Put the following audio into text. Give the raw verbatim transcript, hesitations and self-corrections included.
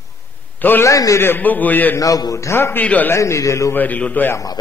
ထိုလိုက်နေတဲ့ပုဂ္ဂိုလ်ရဲ့နောက်ကိုထားပြီးတော့လိုက်နေတယ်လို့ပဲဒီလိုတွက်ရမှာပဲ။